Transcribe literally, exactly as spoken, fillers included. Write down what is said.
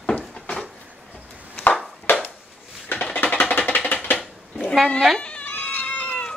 なんなん？